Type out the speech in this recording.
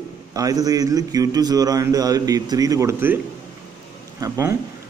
ആദ്യത്തെ സ്റ്റേജിൽ Q2 0 ആയതുകൊണ്ട് അത് D3യിൽ കൊടുത്ത്. അപ്പം.